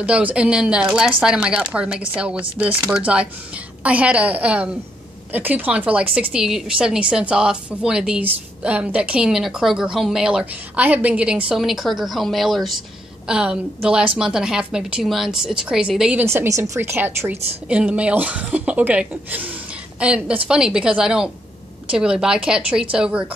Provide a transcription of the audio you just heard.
Those. And then the last item I got part of MegaSale was this bird's eye. I had a coupon for like 60 or 70 cents off of one of these that came in a Kroger home mailer. I have been getting so many Kroger home mailers the last month and a half, maybe 2 months. It's crazy. They even sent me some free cat treats in the mail. Okay. And that's funny because I don't typically buy cat treats over at